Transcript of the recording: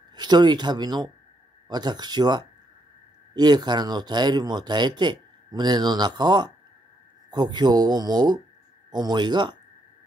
一人旅の私は家からの便りも絶えて、胸の中は故郷を思う思いが。